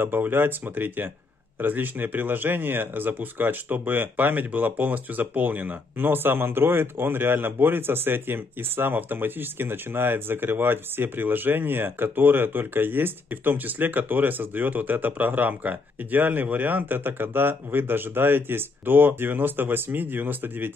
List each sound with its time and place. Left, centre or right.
0.0 s speech: right